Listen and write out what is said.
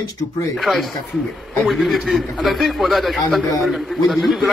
To pray Christ, in Kafue. Whom we believe in. And I think for that I should thank the American people. When the